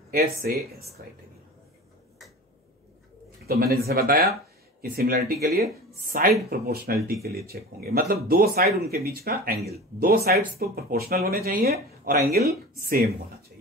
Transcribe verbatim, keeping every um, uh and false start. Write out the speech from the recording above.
S A S criteria. तो मैंने जैसे बताया कि सिमिलरिटी के लिए साइड प्रोपोर्शनलिटी के लिए चेक होंगे, मतलब दो साइड उनके बीच का एंगल, दो साइड्स तो प्रोपोर्शनल होने चाहिए और एंगल सेम होना चाहिए।